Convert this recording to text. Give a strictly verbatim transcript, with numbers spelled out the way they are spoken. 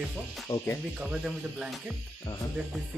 Okay. And we cover them with a blanket Uh-huh. so that they feel.